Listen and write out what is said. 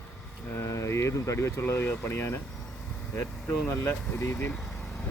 ഏതും തടി വെച്ചുള്ളത് പണിയാൻ ഏറ്റവും നല്ല രീതിയിൽ.